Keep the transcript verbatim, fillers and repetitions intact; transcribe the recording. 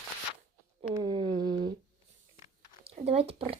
М, Давайте про.